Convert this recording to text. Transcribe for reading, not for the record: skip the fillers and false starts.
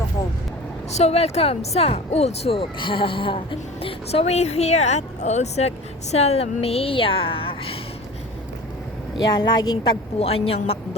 Ko. So welcome sa Old Souk. So we're here at Old Souk Salmiya. Yan, laging tagpuan niyang McDo.